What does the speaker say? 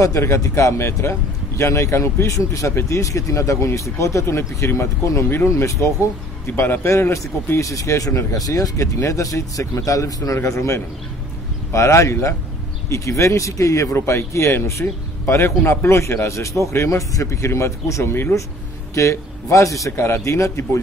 Αντεργατικά μέτρα για να ικανοποιήσουν τις απαιτήσεις και την ανταγωνιστικότητα των επιχειρηματικών ομίλων με στόχο την παραπέρα ελαστικοποίηση σχέσεων εργασίας και την ένταση της εκμετάλλευσης των εργαζομένων. Παράλληλα, η κυβέρνηση και η Ευρωπαϊκή Ένωση παρέχουν απλόχερα ζεστό χρήμα στους επιχειρηματικούς ομίλους και βάζει σε καραντίνα την